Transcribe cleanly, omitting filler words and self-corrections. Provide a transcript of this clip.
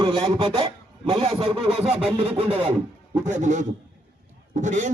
లేకపోతే మళ్ళీ ఆ సరుకుల కోసం ఆ బండి ఎదుర్కొండేవాళ్ళు. ఇప్పుడు అది లేదు. ఇప్పుడు ఏం